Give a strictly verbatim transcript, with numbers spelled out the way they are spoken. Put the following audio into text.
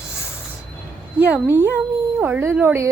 Yummy yummy ಒಳ್ಳೆ ನೋಡಿ.